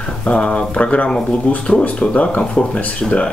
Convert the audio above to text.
Программа благоустройства, да, комфортная среда.